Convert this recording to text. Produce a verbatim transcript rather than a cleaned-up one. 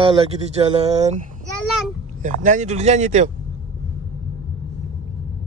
Lagi di jalan. Jalan. Ya, nyanyi dulu, nyanyi Teo.